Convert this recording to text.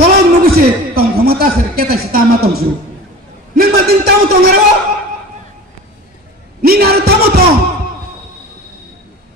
Kolok nugui se tongthokma ta se ketai se tama tongsu. Nwng ba nwng tamo tong aro? Nini aro tamo tong?